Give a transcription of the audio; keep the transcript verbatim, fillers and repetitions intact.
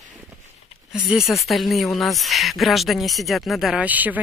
Здесь остальные у нас граждане сидят на доращивании.